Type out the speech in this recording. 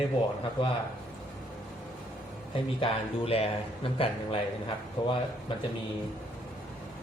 ได้บอกนะครับว่า ให้มีการดูแลน้ำกลั่นอย่างไรนะครับ เพราะว่ามันจะมี